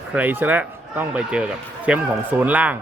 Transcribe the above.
ใครชนะต้องไปเจอกับแชมป์ของโซนล่าง